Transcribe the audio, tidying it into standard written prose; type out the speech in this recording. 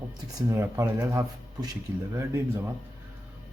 Optik sinire paralel hafif bu şekilde verdiğim zaman.